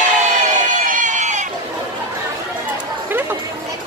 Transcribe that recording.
ไปเร็ว